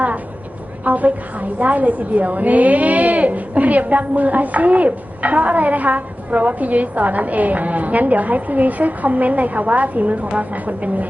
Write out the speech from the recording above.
เอาไปขายได้เลยทีเดียวนี่เปรียบดังมืออาชีพ เพราะอะไรนะคะ เพราะว่าพี่ยุ้ยสอนนั่นเอง งั้นเดี๋ยวให้พี่ยุ้ยช่วยคอมเมนต์หน่อยค่ะว่าฝีมือของเราสองคนเป็นยังไง